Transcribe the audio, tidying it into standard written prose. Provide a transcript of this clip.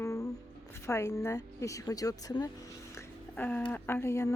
fajne, jeśli chodzi o ceny, ale ja